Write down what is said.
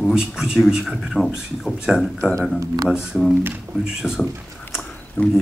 굳이 의식할 필요는 없지 않을까라는 말씀을 주셔서 용기.